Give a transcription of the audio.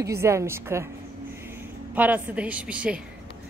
Güzelmiş kı. Parası da hiçbir şey.